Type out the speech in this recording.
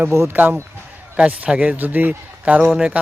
বহুত কাম কাজ থাকে, যদি কারো অনেক।